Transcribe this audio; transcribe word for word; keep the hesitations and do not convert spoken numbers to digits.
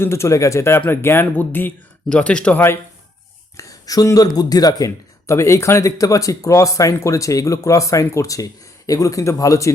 পর্যন্ত চলে গেছে। তাই আপনার জ্ঞান বুদ্ধি যথেষ্ট হয়, সুন্দর বুদ্ধি রাখেন। তবে এইখানে দেখতে পাচ্ছি ক্রস সাইন করেছে, এগুলো ক্রস সাইন করছে, এগুলো কিন্তু ভালো চিহ্ন।